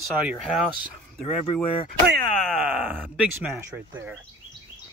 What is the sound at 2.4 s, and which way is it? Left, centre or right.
Speech, centre.